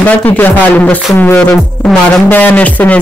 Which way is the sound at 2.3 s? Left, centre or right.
Left.